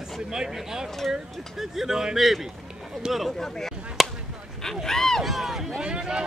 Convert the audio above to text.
It might be awkward. You know, maybe. A little.